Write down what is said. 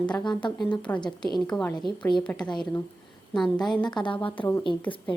ചന്ദ്രകാന്തം എന്ന പ്രൊജക്ട് എനിക്ക് വളരെ പ്രിയപ്പെട്ടതായിരുന്നു. നന്ദ എന്ന കഥാപാത്രവും എനിക്ക്.